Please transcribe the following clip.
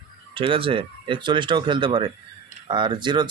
ঠিক আছে, 41টাও খেলতে পারে। আর 0।